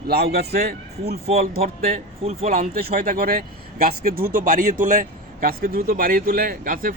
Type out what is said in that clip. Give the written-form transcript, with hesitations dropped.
লাউ গাছে ফুল ফল ধরতে, ফুল ফল আনতে সহায়তা করে, গাছকে দ্রুত বাড়িয়ে তোলে, গাছকে দ্রুত বাড়িয়ে তোলে, গাছে।